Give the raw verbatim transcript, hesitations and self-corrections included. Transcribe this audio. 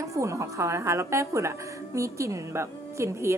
ฝุ่นของเขานะคะ แล้วแป้งฝุ่นอะมีกลิ่นแบบกลิ่นพีช